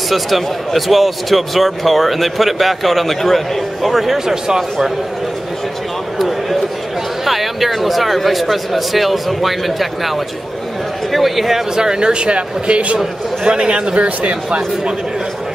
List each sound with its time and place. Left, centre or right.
0.1 s speech: centre
3.9 s speech: centre
4.3 s speech: centre
6.1 s a sound: centre
7.2 s speech: centre
11.7 s speech: right
13.9 s speech: right